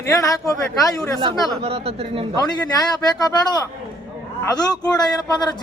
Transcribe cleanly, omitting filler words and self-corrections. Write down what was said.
ನೇಣು ಹಾಕೋಬೇಕಾ ಇವ್ರ ಹೆಸರ ಮೇಲೆ? ಅವನಿಗೆ ನ್ಯಾಯ ಬೇಕಾ ಬೇಡವಾ? ಅದು ಕೂಡ ಏನಪ್ಪಾ ಅಂದ್ರೆ.